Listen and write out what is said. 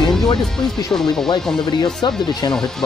You enjoyed this, please be sure to leave a like on the video, sub to the channel, hit the